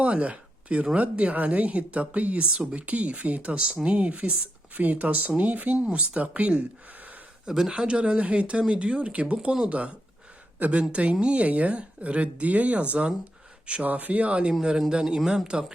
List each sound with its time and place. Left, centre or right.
0.0 s a sound: right
1.1 s speech: right
2.4 s speech: right
3.5 s speech: right
3.8 s speech: right
5.7 s speech: right
7.4 s speech: centre
14.8 s a man's voice: centre